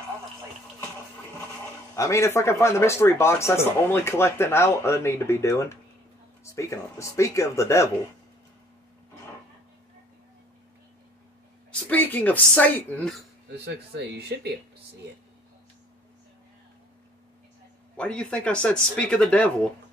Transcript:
I mean, if I can find the mystery box, that's the only collecting I need to be doing. Speak of the devil. Speaking of Satan! I was like to say, you should be able to see it. Why do you think I said speak of the devil?